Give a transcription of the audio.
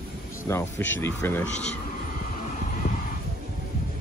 It's now officially finished.